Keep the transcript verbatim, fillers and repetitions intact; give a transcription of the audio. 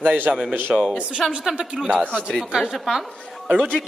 Najeżdżamy myszą Ja słyszałam, że tam taki ludzik chodzi. na Street View. Pokaże pan? Ludzik.